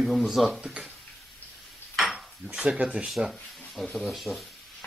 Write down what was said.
Kıymamızı attık. Yüksek ateşte arkadaşlar.